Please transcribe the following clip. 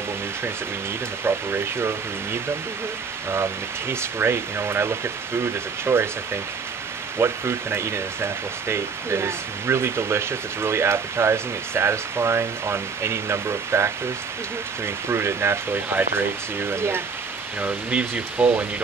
Nutrients that we need in the proper ratio if we need them. It tastes great. You know, when I look at food as a choice, I think, what food can I eat in its natural state that is really delicious, it's really appetizing, it's satisfying on any number of factors. I mean, fruit, it naturally hydrates you and it, you know, it leaves you full and you